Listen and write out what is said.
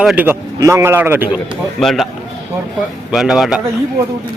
കെട്ടിക്കോ, എന്നാ നിങ്ങളവിടെ കെട്ടിക്കോ. വേണ്ട വേണ്ട വേണ്ട. ഈ പോത്ത്.